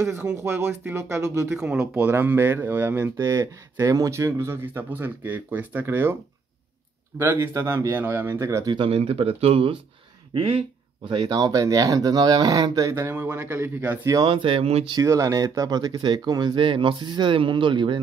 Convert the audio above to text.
Es un juego estilo Call of Duty, como lo podrán ver. Obviamente se ve mucho, incluso aquí está pues el que cuesta, creo. Pero aquí está también, obviamente, gratuitamente para todos. Y pues ahí estamos pendientes, ¿no? Obviamente, ahí tiene muy buena calificación, se ve muy chido la neta. Aparte que se ve como es de, no sé si sea de mundo libre.